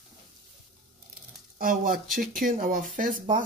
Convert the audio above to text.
Our chicken, our first batch.